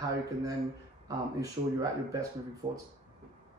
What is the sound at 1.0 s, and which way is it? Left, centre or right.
Speech, centre.